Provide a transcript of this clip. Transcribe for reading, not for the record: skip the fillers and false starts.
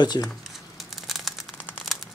Ati.